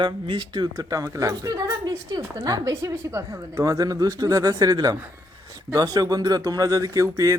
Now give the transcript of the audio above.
মিষ্টি উত্তরটা আমাকে লাগবে। দুষ্টু দাদা মিষ্টি উত্তর না, বেশি বেশি কথা বলে। তোমার জন্য দুষ্টু দাদা ছেড়ে দিলাম। দর্শক বন্ধুরা, তোমরা যদি কেউ পেয়ে